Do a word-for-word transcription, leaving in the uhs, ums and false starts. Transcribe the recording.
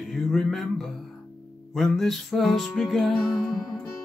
Do you remember when this first began?